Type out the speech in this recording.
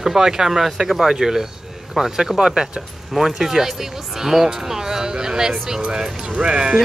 Goodbye, camera. Say goodbye, Julia. Come on, say goodbye better. More enthusiastic. Bye, we will see you tomorrow, unless we... Collect red.